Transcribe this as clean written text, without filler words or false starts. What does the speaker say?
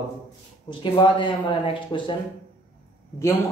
उसके बाद है हमारा नेक्स्ट क्वेश्चन, गेहूं।